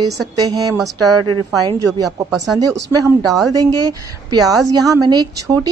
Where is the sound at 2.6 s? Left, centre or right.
Centre.